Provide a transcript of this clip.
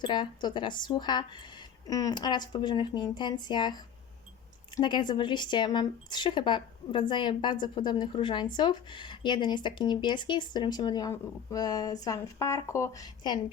Która to teraz słucha, oraz w powierzonych mi intencjach. Tak jak zauważyliście, mam trzy chyba rodzaje bardzo podobnych różańców. Jeden jest taki niebieski, z którym się modliłam z Wami w parku. Ten